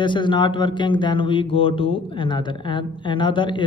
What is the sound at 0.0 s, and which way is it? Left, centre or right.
Speech, centre.